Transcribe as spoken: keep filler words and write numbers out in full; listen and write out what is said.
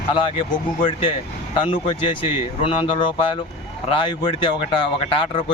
అలాగే బొగ్గు కొడితే టన్నుకు వచ్చేసి రెండు వందల రూపాయలు, రాయి కొడితే ఒక ఒక టాటర్కు.